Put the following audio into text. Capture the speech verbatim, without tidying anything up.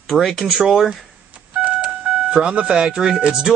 Brake controller from the factory. It's dual.